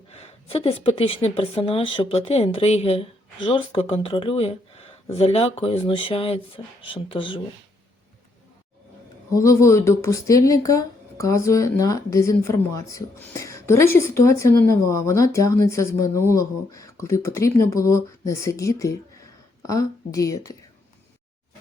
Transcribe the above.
Це деспотичний персонаж, що плете інтриги, жорстко контролює, залякує, знущається, шантажує. Головою до пустельника вказує на дезінформацію. До речі, ситуація не нова, вона тягнеться з минулого, коли потрібно було не сидіти, а діяти.